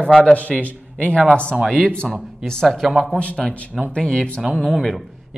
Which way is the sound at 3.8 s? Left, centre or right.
Left.